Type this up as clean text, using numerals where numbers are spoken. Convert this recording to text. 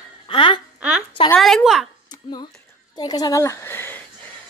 Ah, saca la lengua. No. Tienes que sacarla.